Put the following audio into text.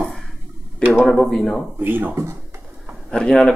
Pivo nebo víno? Víno. Hrdina nebo